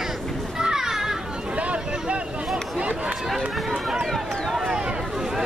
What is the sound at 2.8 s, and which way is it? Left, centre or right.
Run, right.